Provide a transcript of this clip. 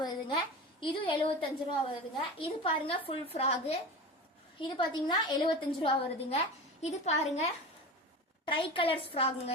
வருதுங்க. இது 75 ரூபா வருதுங்க. இது பாருங்க, ஃபுல் ஃப்ராகு. இது பார்த்தீங்கன்னா 75 ரூபா வருதுங்க. இது பாருங்க, ட்ரை கலர்ஸ் ஃப்ராகுங்க.